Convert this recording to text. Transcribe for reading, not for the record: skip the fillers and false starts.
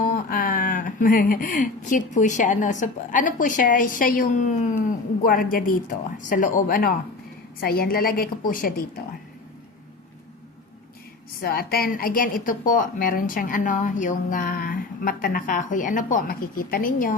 Cute po siya, ano. So, ano po siya, siya yung gwardiya dito sa loob, ano. So, ayan, lalagay ko po siya dito. So, at then, again, ito po, meron siyang ano, yung mata na kahoy. Ano po, makikita ninyo.